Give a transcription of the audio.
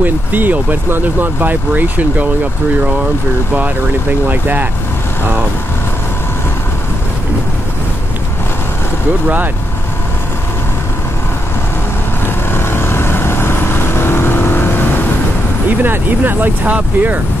Feel, but it's not, there's not vibration going up through your arms or your butt or anything like that. It's a good ride. Even at like top gear,